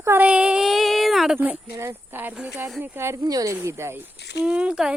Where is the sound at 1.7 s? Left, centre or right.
Right.